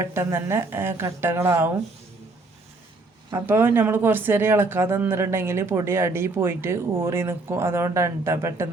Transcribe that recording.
പെട്ടെന്ന് തന്നെ കട്ടകളാവും. അപ്പോൾ നമ്മൾ കുറച്ച് നേരം ഇളക്കാതെ നിന്നിട്ടുണ്ടെങ്കിൽ പൊടി അടിയിൽ പോയിട്ട് ഊറി നിൽക്കും. അതുകൊണ്ടാണ് കേട്ടോ പെട്ടെന്ന്.